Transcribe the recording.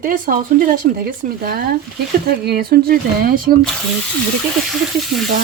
떼서 손질하시면 되겠습니다. 깨끗하게 손질된 시금치 물에 깨끗이 씻겠습니다.